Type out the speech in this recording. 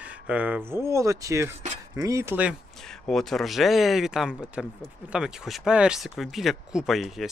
Волоті, мітли, от, рожеві, там які хоч персикові, біля купа їх є.